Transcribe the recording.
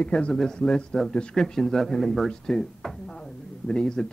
Because of this list of descriptions of him in verse 2, that he's a